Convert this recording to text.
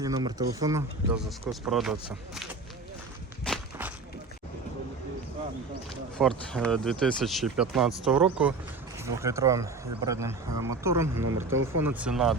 І номер телефону для зв'язку з продавцем. Ford 2015 року з 2-літровим гібридним мотором. Номер телефону, ціна.